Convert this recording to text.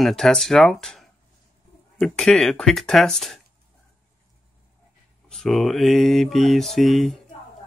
And test it out. Okay, a quick test. So A, B, C.